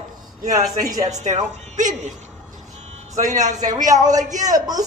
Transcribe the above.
You know what I'm saying? He had to stand on business. So, you know what I'm saying? We all like, yeah, Boosie.